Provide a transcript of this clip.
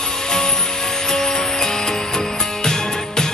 (no speech)